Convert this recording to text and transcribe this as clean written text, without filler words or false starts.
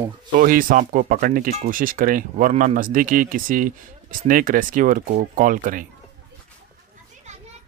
तो ही सांप को पकड़ने की कोशिश करें, वरना नज़दीकी किसी स्नेक रेस्क्यूअर को कॉल करें।